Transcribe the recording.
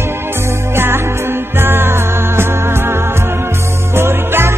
Cantar por.